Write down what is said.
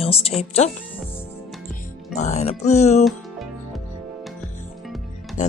Nails taped up. Line of blue. Now